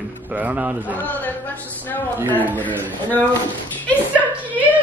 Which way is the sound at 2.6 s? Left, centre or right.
Left.